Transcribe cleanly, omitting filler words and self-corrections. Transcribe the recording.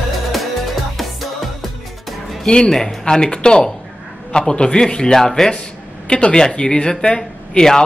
Είναι ανοιχτό από το 2000 και το διαχειρίζεται η.